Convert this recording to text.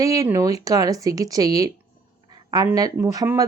இதய நோய்க்கான சிகிச்சையை அண்ணல் முஹம்மது.